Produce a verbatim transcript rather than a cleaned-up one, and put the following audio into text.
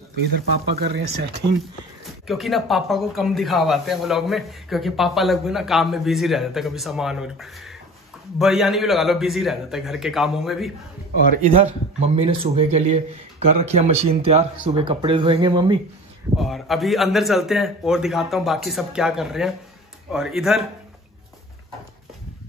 तो इधर पापा कर रहे हैं सेटिंग, क्योंकि ना पापा को कम दिखा पाते हैं व्लॉग में, क्योंकि पापा लगभग ना काम में बिजी रह जाते हैं, कभी सामान और यानी भी लगा लो बिजी रह जाता है घर के कामों में भी। और इधर मम्मी ने सुबह के लिए कर रखी है मशीन तैयार, सुबह कपड़े धोएंगे मम्मी। और अभी अंदर चलते हैं और दिखाता हूँ बाकी सब क्या कर रहे हैं। और इधर।